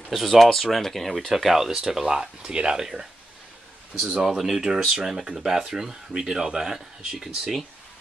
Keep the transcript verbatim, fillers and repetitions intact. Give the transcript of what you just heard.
This was all ceramic in here we took out. This took a lot to get out of here. This is all the new DuraCeramic in the bathroom. Redid all that, as you can see.